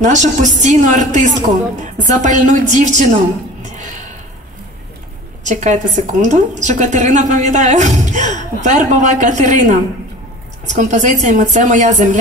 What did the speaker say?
Нашу постійну артистку, запальну дівчину. Чекайте секунду, що Катерина пам'ятає. Вербова Катерина з композиціями «Це моя земля».